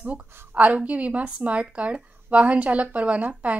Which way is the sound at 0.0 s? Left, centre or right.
Right.